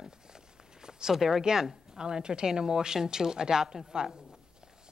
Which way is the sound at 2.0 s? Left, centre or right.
Right.